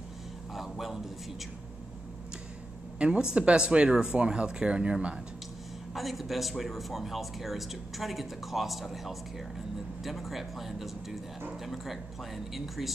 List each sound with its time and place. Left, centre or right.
0.6 s a sound: centre
3.0 s speech: centre
5.9 s speech: centre